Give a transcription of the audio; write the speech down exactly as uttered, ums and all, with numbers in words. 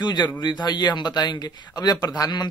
क्यों जरूरी था ये हम बताएंगे। अब जब प्रधानमंत्री।